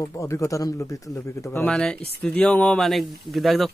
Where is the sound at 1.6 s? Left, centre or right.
Centre.